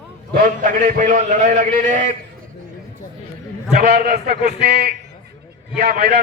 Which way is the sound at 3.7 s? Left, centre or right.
Right.